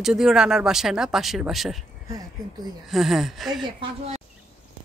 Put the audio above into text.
যদিও রানার বাসায় না, পাশের বাসার। হ্যাঁ, কিন্তু হ্যাঁ। এই যে।